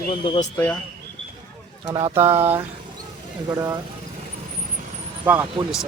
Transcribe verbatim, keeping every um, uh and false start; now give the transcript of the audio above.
बंदोबस्त या. आणि आता इकडं बघा पोलीस.